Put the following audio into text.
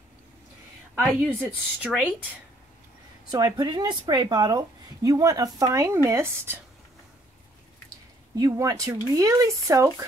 I use it straight. So I put it in a spray bottle. You want a fine mist. You want to really soak.